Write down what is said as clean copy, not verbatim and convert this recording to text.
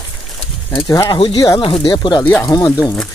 A gente vai arrodeando, arrodeia por ali, arruma de um.